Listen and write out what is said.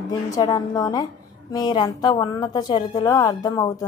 అర్థించడంలోనే మీరెంత ఉన్నత చరితులో అర్థం అవుతుంది.